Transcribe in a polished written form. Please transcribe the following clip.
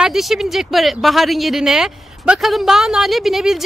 Kardeşi binecek Bahar'ın yerine. Bakalım Banu Ali binebilecek.